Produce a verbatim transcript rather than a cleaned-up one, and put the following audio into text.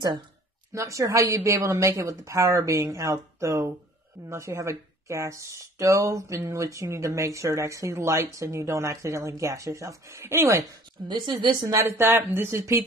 Not sure how you'd be able to make it with the power being out, though, unless you have a gas stove in which you need to make sure it actually lights and you don't accidentally gas yourself. Anyway, this is this and that is that, and this is pizza.